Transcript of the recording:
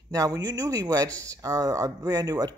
Now, when you newlyweds are brand new,